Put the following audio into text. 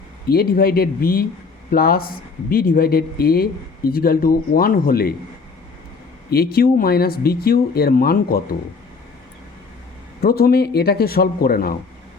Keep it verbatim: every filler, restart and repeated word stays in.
A divided B plus B divided A is equal to one হলে A cube minus B cube এর মান কত? প্রথমে এটাকে সলভ করে নাও।